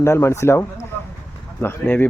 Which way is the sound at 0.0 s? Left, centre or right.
Left.